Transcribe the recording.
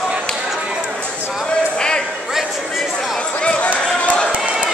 Hey, Red Teresa, let's go.